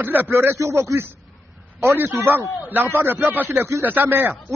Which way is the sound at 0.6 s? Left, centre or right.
Right.